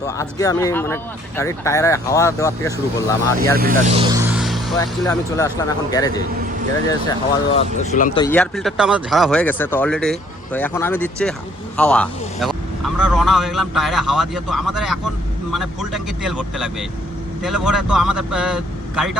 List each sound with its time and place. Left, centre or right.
0.0 s speech: centre
3.6 s vehicle: centre
4.8 s speech: centre
7.5 s a man's voice: centre